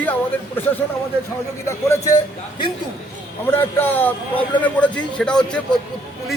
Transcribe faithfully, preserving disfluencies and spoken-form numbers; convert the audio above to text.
আমাদের প্রশাসন আমাদের সহযোগিতা করেছে, কিন্তু আমরা একটা প্রবলেমে পড়েছি, সেটা হচ্ছে পুলিশ।